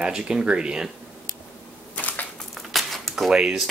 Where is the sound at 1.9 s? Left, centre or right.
Left.